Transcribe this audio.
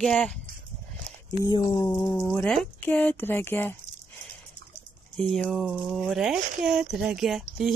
Rege. Jó reggelt, rege. Jó reggelt, rege.